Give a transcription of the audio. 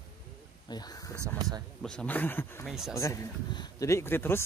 Oh, ya. Bersama saya. Bersama Meisa. Oke. Jadi ikuti terus.